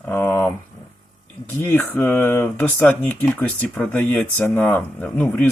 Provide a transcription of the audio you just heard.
Їх в достатній кількості продається ну, в